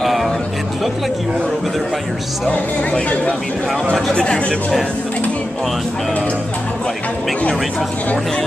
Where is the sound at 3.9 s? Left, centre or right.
Centre.